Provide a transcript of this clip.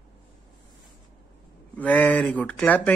Very good. Clapping.